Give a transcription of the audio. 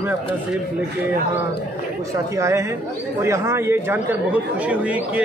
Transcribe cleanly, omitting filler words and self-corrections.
में अपना सेब लेके यहाँ कुछ साथी आए हैं और यहाँ ये जानकर बहुत खुशी हुई कि।